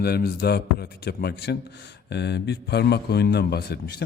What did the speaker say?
Daha pratik yapmak için bir parmak oyunundan bahsetmiştim.